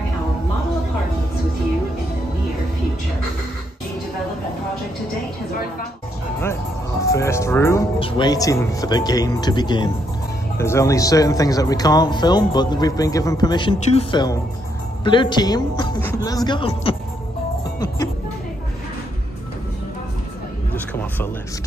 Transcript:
Our model apartments with you in the near future. Development project to date has arrived. All right, our first room is waiting for the game to begin. There's only certain things that we can't film, but we've been given permission to film. Blue team, let's go. We just come off a lift.